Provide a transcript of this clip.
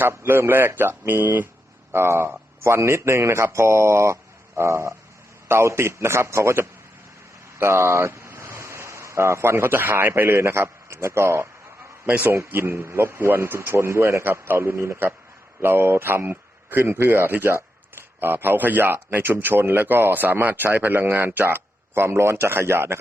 ครับเริ่มแรกจะมี ควันนิดนึงนะครับ พอ เตาติดนะครับ เขาก็จะ ควันเขาจะหายไปเลยนะครับ แล้วก็ ไม่ส่งกลิ่นรบกวนชุมชนด้วยนะครับ เตารุ่นนี้นะครับ เราทำขึ้นเพื่อที่จะ เผาขยะในชุมชน แล้วก็สามารถใช้พลังงานจากความร้อนจากขยะนะครับ